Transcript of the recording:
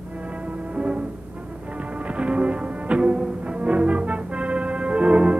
(no speech)